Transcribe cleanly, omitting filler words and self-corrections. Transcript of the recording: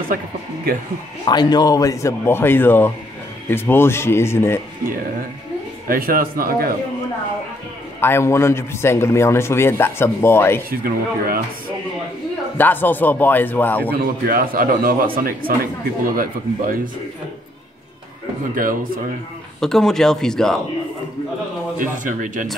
It's like a fucking girl. I know, but it's a boy though. It's bullshit, isn't it? Yeah. Are you sure that's not a girl? I am 100% going to be honest with you, that's a boy. She's going to whoop your ass. That's also a boy as well. She's going to whoop your ass. I don't know about Sonic. Sonic people look like fucking boys. Or girls, sorry. Look how much health he's got. He's just going to regen.